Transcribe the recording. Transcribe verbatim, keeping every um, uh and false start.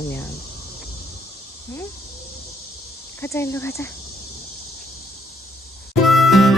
응? 가자, 일로 가자.